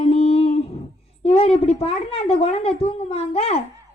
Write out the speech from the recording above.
இவர் இப்படி பாடுனா அந்த குழந்தை தூங்குமாங்க?